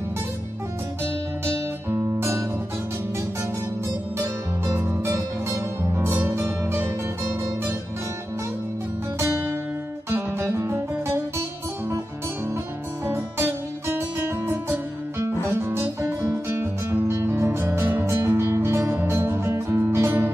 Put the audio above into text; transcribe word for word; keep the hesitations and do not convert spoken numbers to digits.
(no speech)